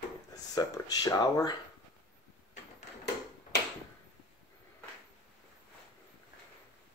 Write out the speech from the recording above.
A separate shower.